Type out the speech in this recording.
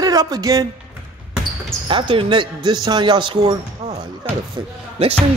It up again. After this time y'all score, oh, you gotta next time you.